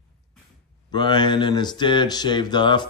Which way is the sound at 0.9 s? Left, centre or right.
Centre.